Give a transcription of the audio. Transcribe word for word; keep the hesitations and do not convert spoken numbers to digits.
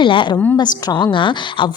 ரொம்ப ஸ்ட்ராங்காக.